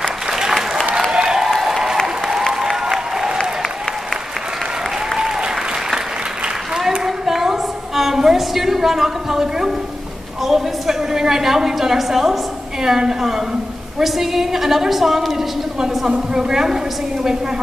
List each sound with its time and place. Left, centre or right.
0.3 s applause: centre
7.1 s a sound: centre
10.4 s a woman's voice: centre